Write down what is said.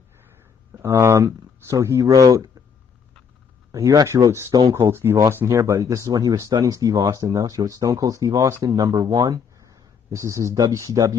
So he actually wrote Stone Cold Steve Austin here, but this is when he was stunning Steve Austin, though. So he wrote Stone Cold Steve Austin, number 1. This is his WCW.